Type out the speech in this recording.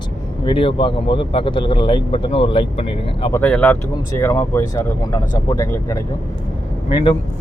Video பார்க்கும்போது பக்கத்தில் இருக்கிற லைக் பட்டனை ஒரு லைக் பண்ணிடுங்க. அப்போ தான் எல்லாத்துக்கும் சீக்கிரமாக போய் சேர்றதுக்கு உண்டான சப்போர்ட் எங்களுக்கு கிடைக்கும். மீண்டும்.